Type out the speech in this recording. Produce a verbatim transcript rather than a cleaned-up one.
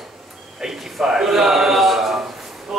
Eighty-five.